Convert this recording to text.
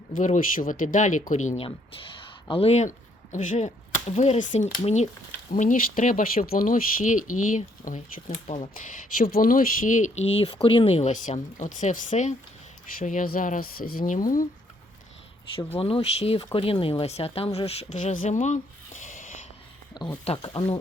Вирощувати далі коріння. Але вже вересень, мені ж треба, щоб воно ще і. Ой, чуть не впало. Щоб воно ще і вкорінилося. Оце все, що я зараз зніму, щоб воно ще і вкорінилося. А там же ж вже зима. О, так, а ну.